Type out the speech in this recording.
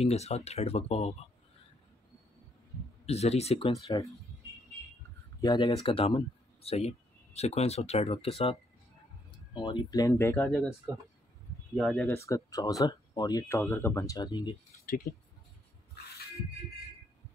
के साथ thread work हुआ होगा, जरी सीक्वेंस थ्रेड। ये आ जाएगा इसका दामन, सही है, सीक्वेंस और थ्रेड वर्क के साथ। और ये प्लेन बैक आ जाएगा इसका, ये आ जाएगा इसका ट्राउज़र, और ये ट्राउज़र का बंच आ जाएंगे, ठीक है।